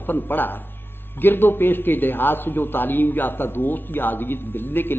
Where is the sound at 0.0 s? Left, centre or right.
Left.